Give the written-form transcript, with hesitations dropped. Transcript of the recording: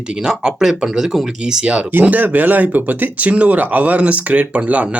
Apply பண்ணுறதுக்கு உங்களுக்கு ஈஸியாக இருக்கும். இந்த வேலைவாய்ப்பை பற்றி சின்ன ஒரு அவேர்னஸ் கிரியேட் பண்ணலாம்.